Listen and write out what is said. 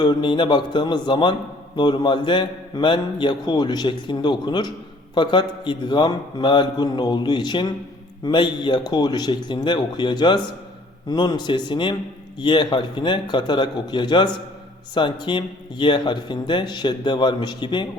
Örneğine baktığımız zaman normalde men yekulu şeklinde okunur. Fakat idgam meal gunne olduğu için mey yekulu şeklinde okuyacağız. Nun sesini y harfine katarak okuyacağız. Sanki y harfinde şedde varmış gibi.